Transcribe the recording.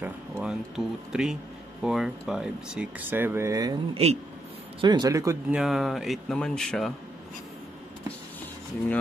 1, 2, 3, 4, 5, 6, 7, 8. So yun, sa likod niya, 8 naman siya. Yun nga.